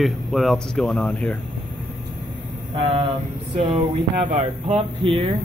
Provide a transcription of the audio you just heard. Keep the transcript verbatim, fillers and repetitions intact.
What else is going on here? Um, so we have our pump here.